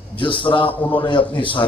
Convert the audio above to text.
जिस तरह उन्होंने अपनी सारी।